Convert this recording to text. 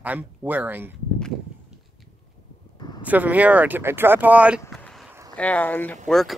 I'm wearing. So from here, I take my tripod and work